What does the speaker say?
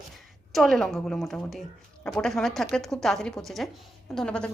চলে লঙ্কাগুলো মোটামুটি। আর বোটা সমেত থাকলে খুব তাড়াতাড়ি পচে যায়। ধন্যবাদ।